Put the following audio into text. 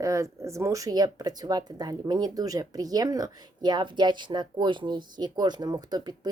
змушує працювати далі. Мені дуже приємно, я вдячна кожній і кожному, хто підписується.